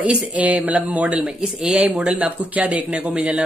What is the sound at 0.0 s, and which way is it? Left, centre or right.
Speech, right.